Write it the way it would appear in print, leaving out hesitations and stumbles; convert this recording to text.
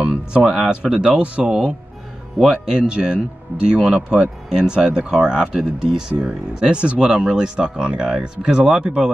Someone asked, for the DelSol, what engine do you want to put inside the car after the D series? This is what I'm really stuck on, guys, because a lot of people are